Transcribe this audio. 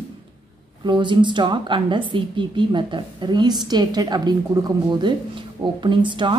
Closing stock under CPP method. Restated அப்படின்னு கொடுக்கும்போது opening stock.